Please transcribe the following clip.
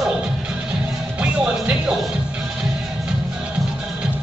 Wheel and deal.